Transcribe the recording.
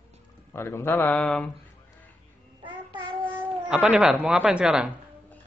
Waalaikumsalam. Apa nih, Far? Mau ngapain sekarang?